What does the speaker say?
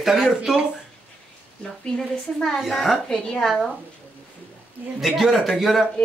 Está abierto los fines de semana, feriado. ¿De qué hora hasta qué hora?